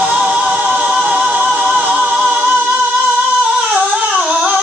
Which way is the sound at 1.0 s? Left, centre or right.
Right.